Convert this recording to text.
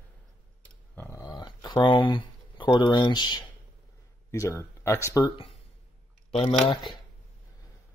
Chrome quarter inch. These are Expert by Mac.